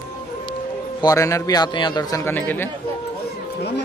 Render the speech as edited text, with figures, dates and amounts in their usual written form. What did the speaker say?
Foreigner भी आते हैं यहाँ दर्शन करने के लिए।